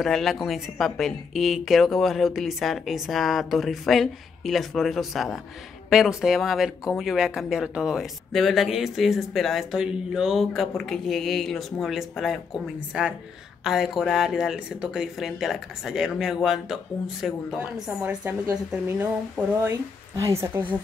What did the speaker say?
Decorarla con ese papel y creo que voy a reutilizar esa Torre Eiffel y las flores rosadas. Pero ustedes van a ver cómo yo voy a cambiar todo eso. De verdad que yo estoy desesperada, estoy loca porque llegué los muebles para comenzar a decorar y darle ese toque diferente a la casa. Ya no me aguanto un segundo más. Mis amores, ya mi clase terminó por hoy. Ay, esa clase.